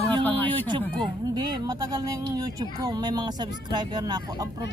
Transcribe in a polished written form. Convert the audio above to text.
Yung YouTube ko. Hindi, matagal na yung YouTube ko. May mga subscriber na ako. Ang problema,